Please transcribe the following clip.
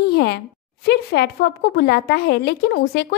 है। फिर फैट फॉप को बुलाता है, लेकिन उसे कोई।